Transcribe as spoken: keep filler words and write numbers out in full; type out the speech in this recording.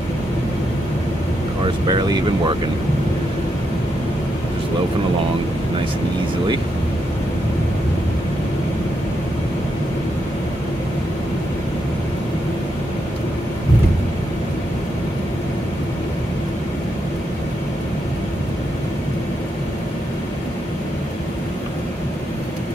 Car's barely even working. Just loafing along nice and easily.